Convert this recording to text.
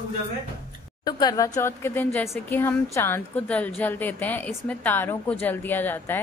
तो करवा चौथ के दिन जैसे कि हम चांद को जल देते हैं, इसमें तारों को जल दिया जाता है।